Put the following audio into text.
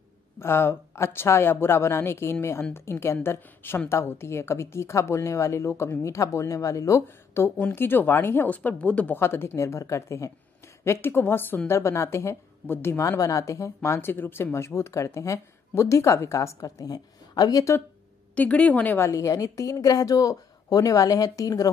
अच्छा या बुरा बनाने की इनके अंदर क्षमता होती है। कभी तीखा बोलने वाले लोग, कभी मीठा बोलने वाले लोग, तो उनकी जो वाणी है उस पर बुध बहुत अधिक निर्भर करते हैं। व्यक्ति को बहुत सुंदर बनाते हैं, बुद्धिमान बनाते हैं, मानसिक रूप से मजबूत करते हैं, बुद्धि का विकास करते हैं। अब ये तो तिगड़ी होने वाली है, यानी तीन ग्रह जो होने वाले हैं, तीन ग्रहों।